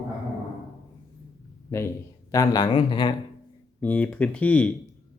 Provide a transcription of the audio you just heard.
ในด้านหลังนะฮะ มีพื้นที่